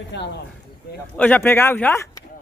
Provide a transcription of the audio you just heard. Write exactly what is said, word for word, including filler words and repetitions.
Ô, já pegaram já?